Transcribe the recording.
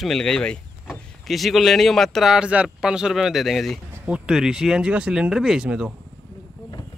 मिल गई भाई, किसी को लेनी हो मात्र 8,500 रुपये में दे देंगे जी। वो तेरी CNG का सिलेंडर भी है इसमें तो।